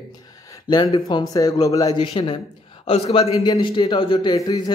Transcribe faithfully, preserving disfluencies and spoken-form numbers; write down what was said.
Land reforms है, globalisation है। और उसके बाद इंडियन स्टेट और जो टेरिटरीज है।